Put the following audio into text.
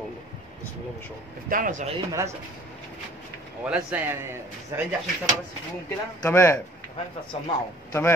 الله، بسم الله ما شاء الله. بتعمل زغاليل ملزقه. هو لزق يعني الزغاليل دي عشان تبقى بس فيهم كده. تمام. فاهم؟ فتصنعه. تمام.